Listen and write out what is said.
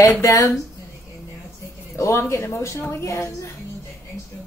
Read them. Oh, I'm getting emotional again.